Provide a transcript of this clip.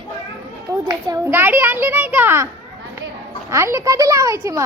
गाडी आणली नाही का? आणली. कधी लावायची मग?